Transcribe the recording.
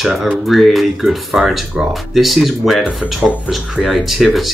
A really good photograph. This is where the photographer's creativity